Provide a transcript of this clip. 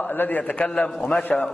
الذي يتكلم وما.